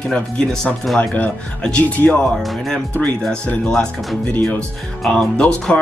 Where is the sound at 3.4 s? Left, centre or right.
Left.